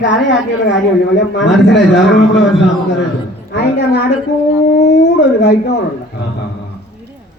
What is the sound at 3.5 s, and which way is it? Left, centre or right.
A man's voice, left.